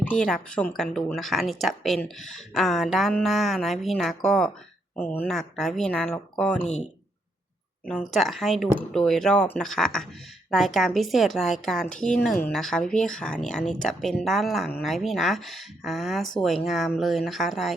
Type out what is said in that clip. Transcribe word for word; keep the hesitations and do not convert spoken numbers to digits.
พี่รับชมกันดูนะคะ อันนี้จะเป็นอ่าด้านหน้านะพี่นะก็โอ้หนักนะพี่นะแล้วก็นี่ น้องจะให้ดูโดยรอบนะคะอ่ะรายการพิเศษรายการที่หนึ่งนะคะพี่พี่ๆขานี่อันนี้จะเป็นด้านหลังนะพี่นะอ่าสวยงามเลยนะคะราย